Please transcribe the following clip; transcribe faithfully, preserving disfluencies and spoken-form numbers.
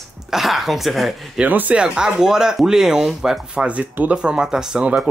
Ah, como que você vai? Eu não sei. Agora o Leon vai fazer toda a formatação, vai